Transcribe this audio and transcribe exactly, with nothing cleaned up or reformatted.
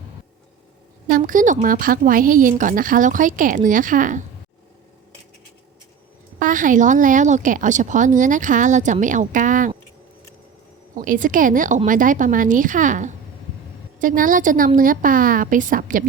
นำขึ้นออกมาพักไว้ให้เย็นก่อนนะคะ แล้วค่อยแกะเนื้อค่ะ ปลาหายร้อนแล้วเราแกะเอาเฉพาะเนื้อนะคะ เราจะไม่เอาก้าง ของเอจะแกะเนื้อออกมาได้ประมาณนี้ค่ะ จากนั้นเราจะนำเนื้อปลาไปสับห